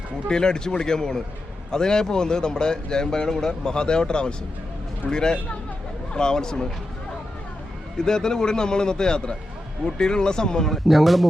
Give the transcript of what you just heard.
ഊട്ടിയിൽ അടിച്ചു പൊളിക്കാൻ പോവാണ്. അതിനായി പോകുന്നത് നമ്മുടെ ജയംബായിയുടെ കൂടെ മഹാദേവ ട്രാവൽസ്, പുള്ളിയുടെ ട്രാവൽസാണ്. ഇദ്ദേഹത്തിന് കൂടി നമ്മൾ ഇന്നത്തെ യാത്ര ഊട്ടിയിലുള്ള സംഭവങ്ങൾ. ഞങ്ങൾ.